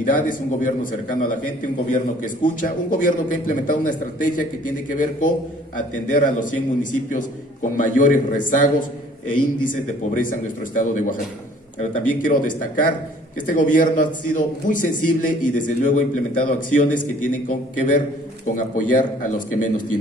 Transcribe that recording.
Un gobierno cercano a la gente, un gobierno que escucha, un gobierno que ha implementado una estrategia que tiene que ver con atender a los 100 municipios con mayores rezagos e índices de pobreza en nuestro estado de Oaxaca. Pero también quiero destacar que este gobierno ha sido muy sensible y desde luego ha implementado acciones que tienen que ver con apoyar a los que menos tienen.